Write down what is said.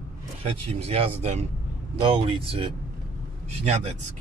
Trzecim zjazdem do ulicy Śniadeckiej.